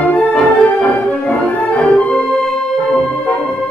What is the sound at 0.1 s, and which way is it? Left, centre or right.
Music, left.